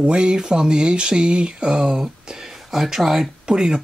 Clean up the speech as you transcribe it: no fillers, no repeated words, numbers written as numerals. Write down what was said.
Away from the AC. I tried putting a